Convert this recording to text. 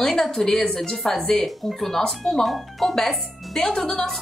Mãe Natureza de fazer com que o nosso pulmão coubesse dentro do nosso